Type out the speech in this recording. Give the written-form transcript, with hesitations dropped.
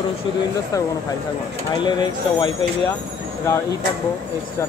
শুধু উইন্ডোজ থাকবো, কোনো ফাইল থাকবো না। ফাইলের এক্সট্রা ওয়াইফাই দেওয়া ই থাকবো, এক্সট্রা।